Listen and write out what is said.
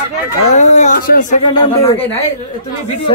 আসেন second hand. তুমি video.